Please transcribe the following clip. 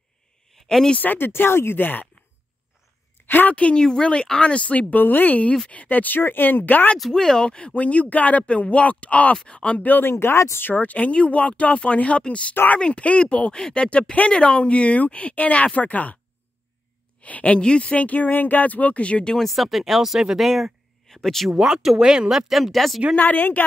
And he said to tell you that. How can you really honestly believe that you're in God's will when you got up and walked off on building God's church and you walked off on helping starving people that depended on you in Africa? And you think you're in God's will because you're doing something else over there, but you walked away and left them desolate. You're not in God's